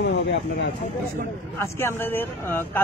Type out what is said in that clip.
হবে আপনারা আছেন? আজকে আমাদের।